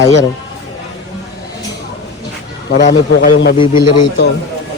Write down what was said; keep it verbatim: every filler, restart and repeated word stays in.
Oh. Marami po kayong mabibili rito.